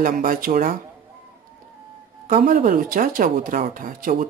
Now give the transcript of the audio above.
लंबा चौड़ा। कमल बरूचा चबूतरा उठा। चबूतरा।